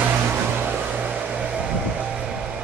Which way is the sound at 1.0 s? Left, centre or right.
Right.